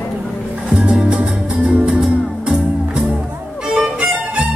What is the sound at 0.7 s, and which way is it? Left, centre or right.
Music, centre.